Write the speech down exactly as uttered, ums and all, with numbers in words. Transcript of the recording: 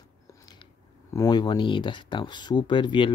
Muy bonitas, está súper bien.